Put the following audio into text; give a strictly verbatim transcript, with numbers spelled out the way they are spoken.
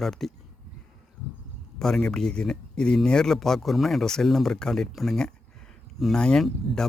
Property பாருங்கள் எப்படி இருக்குதுன்னு. இது நேரில் பார்க்கணும்னா என்னோடய செல் நம்பருக்கு கான்டாக்ட் பண்ணுங்கள். நைன்.